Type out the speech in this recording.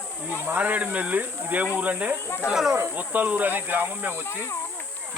ఈ మారేడుమిల్లి ఇదేం ఊరండి? ఉత్తలూరు అనే గ్రామం మేము వచ్చి.